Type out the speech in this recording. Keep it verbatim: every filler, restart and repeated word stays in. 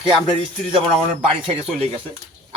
আপনার স্ত্রী যেমন আমার বাড়ি ছেড়ে চলে গেছে।